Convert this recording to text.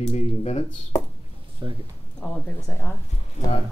Meeting minutes. Second. All in favor say aye. Aye.